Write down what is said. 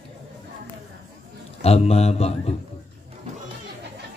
Amma ba'du.